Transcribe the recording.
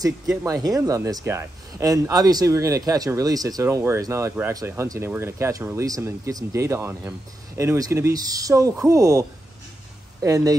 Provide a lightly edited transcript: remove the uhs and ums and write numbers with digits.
To get my hands on this guy. And obviously we're going to catch and release it, so don't worry. It's not like we're actually hunting it. We're going to catch and release him and get some data on him. And it was going to be so cool. And they